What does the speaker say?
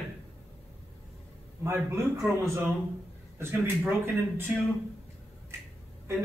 My blue chromosome is going to be broken into two.